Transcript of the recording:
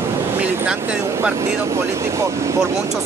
Militante de un partido político por muchos.